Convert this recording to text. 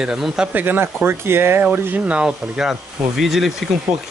Não tá pegando a cor que é original, tá ligado? O vídeo ele fica um pouquinho.